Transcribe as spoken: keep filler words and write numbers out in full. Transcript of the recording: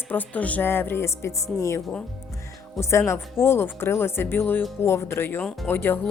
Просто жевріє з-під снігу. Усе навколо вкрилося білою ковдрою, одягло.